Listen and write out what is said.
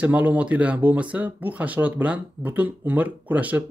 Ma'lumotinglar bo'lmasa, bu hasharot bilan butun umr kurashib.